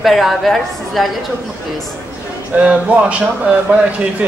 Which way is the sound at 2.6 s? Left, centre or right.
Centre.